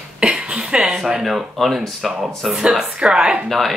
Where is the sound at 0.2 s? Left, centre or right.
Centre.